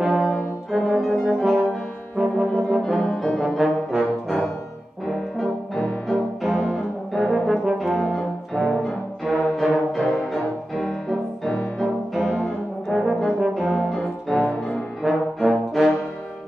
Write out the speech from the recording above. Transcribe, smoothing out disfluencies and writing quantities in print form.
(no speech)